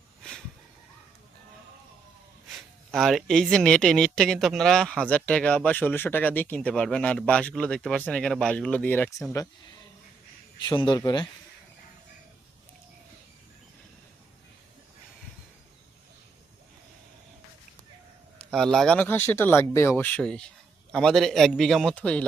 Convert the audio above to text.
আর এই যে নেট, এই নেটটা কিন্তু আপনারা 1000 টাকা বা 1600 টাকা দিয়ে কিনতে পারবেন। আর বাঁশগুলো দেখতে পাচ্ছেন, এখানে বাঁশগুলো দিয়ে রাখছি আমরা সুন্দর করে। আর লাগানো ঘাস সেটা লাগবে অবশ্যই, আমাদের 1 বিঘা মতো এই।